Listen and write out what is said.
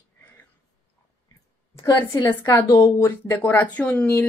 Cărțile sunt cadouri, decorațiunile.